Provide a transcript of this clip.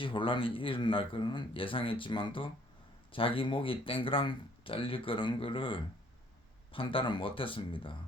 혼란이 일어날 거는 예상했지만도 자기 목이 땡그랑 잘릴 거는 거를 판단을 못했습니다.